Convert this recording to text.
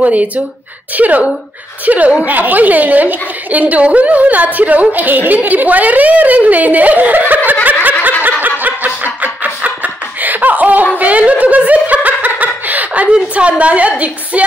Ni chu thi ro u, thi ro u, a pawi hleinem, in duh hun hunah thi ro u, min ti buai reng reng hleinem. A awm ve lutuk a sin, an inchhan dan hi a dik sia.